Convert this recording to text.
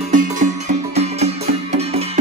(no speech)